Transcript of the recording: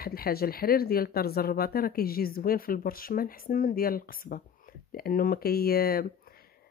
واحد الحاجة، الحرير ديال الطرز الرباطي راه كيجي زوين في البرشمان أحسن من ديال القصبة، لأنه ما.